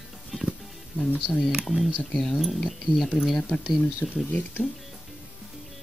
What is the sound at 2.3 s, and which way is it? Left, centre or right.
Speech, centre.